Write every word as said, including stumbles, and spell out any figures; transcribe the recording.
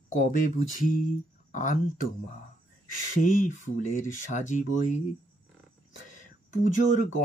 কবে বুঝি আনতো মা সেই ফুলের সাজি বয়ে। পুজোর।